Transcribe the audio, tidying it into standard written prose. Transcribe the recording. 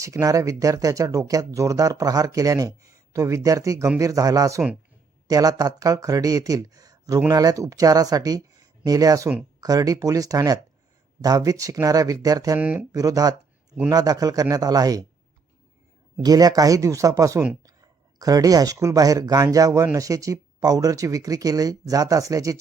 शिकणाऱ्या विद्यार्थ्याच्या डोक्यात जोरदार प्रहार केल्याने तो विद्यार्थी गंभीर झाला असून त्याला तात्काळ खर्डी येथील रुग्णालयात उपचारासाठी नेले असून खर्डी पोलीस ठाण्यात दहावीत शिकणाऱ्या विद्यार्थ्यांविरोधात गुन्हा दाखल करण्यात आला आहे. गेल्या काही दिवसापासून खर्डी हायस्कूलबाहेर गांजा व नशेची पावडरची विक्री केली जात असल्याची.